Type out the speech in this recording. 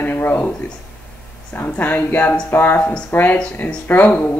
And roses. Sometimes you got to start from scratch and struggle.